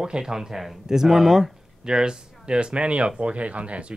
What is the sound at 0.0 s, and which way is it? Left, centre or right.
Speech, centre.